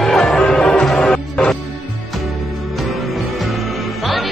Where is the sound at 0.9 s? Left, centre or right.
Centre.